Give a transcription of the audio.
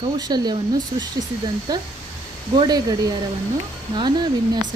ಕೌಶಲ್ಯವನ್ನು ಸೃಷ್ಟಿಸಿದಂಥ ಗೋಡೆ ಗಡಿಯಾರವನ್ನು ನಾನಾ ವಿನ್ಯಾಸ.